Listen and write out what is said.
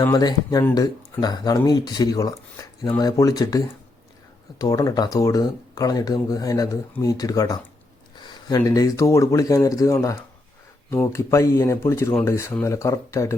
നമ്മുടെ ഞണ്ട് കണ്ടാ, ഇതാണ് മീറ്റ് ശരിക്കുള്ള. ഇത് നമ്മളെ പൊളിച്ചിട്ട് തോടുണ്ട് കേട്ടോ, തോട് കളഞ്ഞിട്ട് നമുക്ക് അതിന്റെ അകത്ത് മീറ്റ് എടുക്കാം കേട്ടോ. ഞണ്ടിന്റെ ഈ തോട് പൊളിക്കാൻ നേരത്ത് കണ്ടാ നോക്കി പയ്യനെ പൊളിച്ചെടുക്കൊണ്ട് നല്ല കറക്റ്റായിട്ട്.